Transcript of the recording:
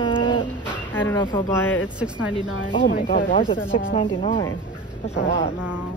I don't know if I'll buy it. It's $6.99. Oh my god, why is it $6.99? That's a lot. No.